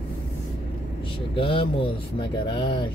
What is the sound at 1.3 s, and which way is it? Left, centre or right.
Speech, left.